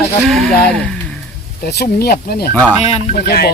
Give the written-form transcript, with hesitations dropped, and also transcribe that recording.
ครับคุณยายเนี่ย แต่ซุ่มเงียบนะเนี่ย แม่น ไม่เคยบอก